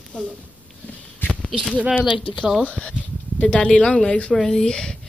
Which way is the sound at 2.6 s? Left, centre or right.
Left.